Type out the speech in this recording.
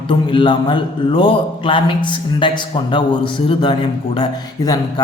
மட்டும் இல்லாமல் low glycaemic index கொண்ட ஒரு சிறுதானியம் கூட. இதன்.